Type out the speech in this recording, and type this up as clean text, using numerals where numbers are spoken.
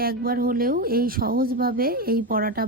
একবার হলেও এই সহজভাবে এই পড়াটা।